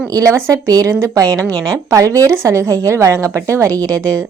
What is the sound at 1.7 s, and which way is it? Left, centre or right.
Speech, right.